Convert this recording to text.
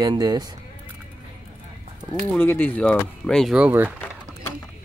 And this. Ooh, look at this Range Rover.